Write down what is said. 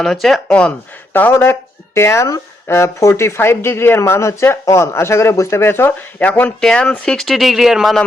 হচ্ছে 1। তাহলে tan 45 degree এর মান হচ্ছে 1। আশা করি বুঝতে পেরেছো। এখন tan 60 degree এর মান।